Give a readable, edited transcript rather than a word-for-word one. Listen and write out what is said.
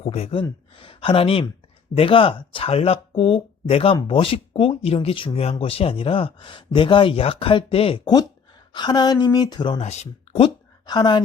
고백은 하나님, 내가 잘났고 내가 멋있고 이런 게 중요한 것이 아니라 내가 약할 때 곧 하나님이 드러나심, 곧 하나님.